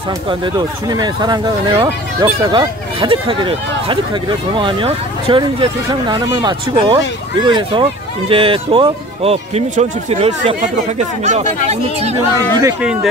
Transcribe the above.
삶 가운데도 주님의 사랑과 은혜와 역사가 가득하기를 소망하며 저희는 이제 세상 나눔을 마치고 이곳에서 이제 또 빈민촌 집시를 시작하도록 하겠습니다. 오늘 준비한 게 200개인데.